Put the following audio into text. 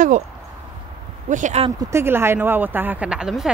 Tago, wixii aan ku tegi lahayna waa wataa, ha ka dhacdo ma.